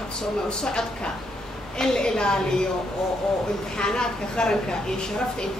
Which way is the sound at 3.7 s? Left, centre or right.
Centre.